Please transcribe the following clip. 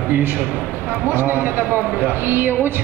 И еще Можно я добавлю? Да. И очень